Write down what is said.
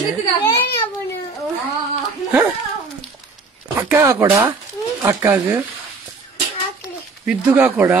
ಅಕ್ಕ ಹಾಕೊಡ, ಅಕ್ಕಾಗ ವಿದ್ಯುಗ ಹಾಕೊಡ.